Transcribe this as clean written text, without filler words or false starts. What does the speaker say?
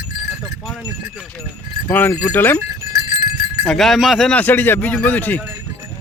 આ તો પાણાની કૂટલ કહેવાય. પાણાની કુટલ એમ? આ ગાય માથે ના ચડી જાય, બીજું બધું ઠીક.